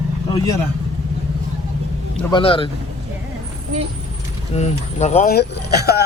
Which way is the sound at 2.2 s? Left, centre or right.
Centre.